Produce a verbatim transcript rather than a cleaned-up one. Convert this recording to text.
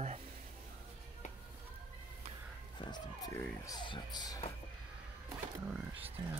Fast and Furious. That's, I don't understand.